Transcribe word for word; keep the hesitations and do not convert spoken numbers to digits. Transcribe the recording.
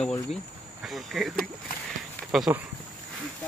Volví. ¿Por qué, güey? ¿Qué pasó?